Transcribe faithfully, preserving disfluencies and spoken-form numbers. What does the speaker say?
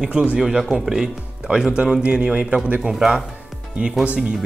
Inclusive eu já comprei, tava juntando um dinheirinho aí pra poder comprar e consegui.